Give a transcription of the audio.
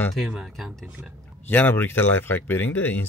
Tema, kontentlar. Yana bir ikkita лайфхак beringda.